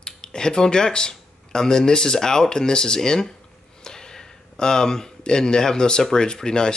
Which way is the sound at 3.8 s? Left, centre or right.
Centre.